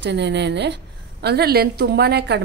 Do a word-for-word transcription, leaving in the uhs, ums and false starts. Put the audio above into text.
ಅಷ್ಟೇನೆ, ಅಂದರೆ ಲೆಂತ್ ತುಂಬಾ ಕಡಿಮೆ.